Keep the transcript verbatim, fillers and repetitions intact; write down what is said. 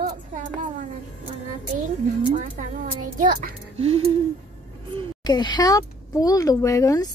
Sama warna warna pink, Hmm. warna sama warna hijau. Okay, help pull the wagons.